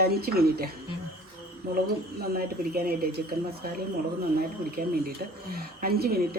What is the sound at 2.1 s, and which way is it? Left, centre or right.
Speech, right.